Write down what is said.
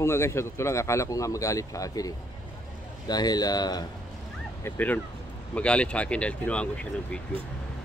Nga guys, sa totoo lang, akala ko nga magalit sa akin eh. Dahil, pero magalit sa akin dahil kinuha ko siya ng video.